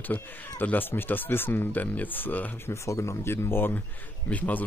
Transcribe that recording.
Dann lasst mich das wissen, denn jetzt habe ich mir vorgenommen, jeden Morgen mich mal so